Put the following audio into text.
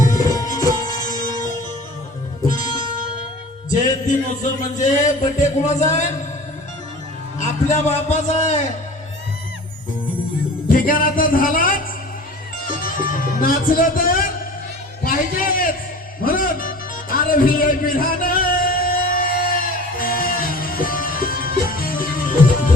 जयंती महोत्सव म्हणजे बर्थडे कुणाचा आहे? आपल्या बापाचा आहे. ठिकाणा तर झालाच, नाचलं तर पाहिजेच. म्हणून अरे VIP राहणं.